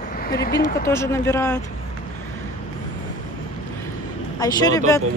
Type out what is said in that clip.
Рябинка тоже набирает. А еще, ребят,